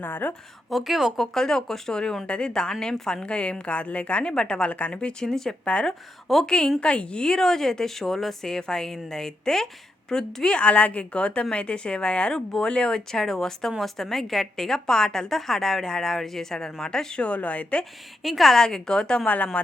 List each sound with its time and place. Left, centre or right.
0.0 s a woman's voice: left
0.7 s a woman's voice: centre; by 4.3 s left
4.3 s a woman's voice: centre
5.2 s speech: centre
6.7 s a woman's voice: left
17.2 s a woman's voice: left
18.2 s speech: centre; by 19.5 s left